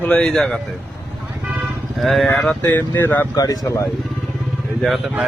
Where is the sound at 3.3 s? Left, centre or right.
Left.